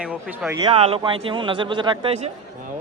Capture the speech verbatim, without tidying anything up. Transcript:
Office પર ગયા. આ લોકો અહીંથી હું નજર બજર રાખતા છે.